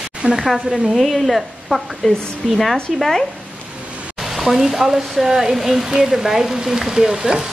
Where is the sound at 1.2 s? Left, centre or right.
Centre.